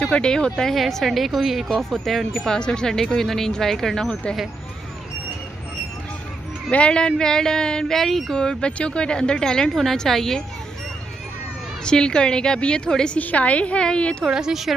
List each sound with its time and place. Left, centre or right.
0.0 s speech: centre
0.6 s speech: centre
2.5 s a woman's voice: centre
6.7 s a woman's voice: left
8.0 s speech: centre
8.4 s a woman's voice: centre
11.8 s a woman's voice: centre
13.2 s a woman's voice: left
14.3 s a woman's voice: centre